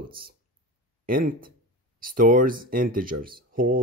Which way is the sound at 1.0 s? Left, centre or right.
Right.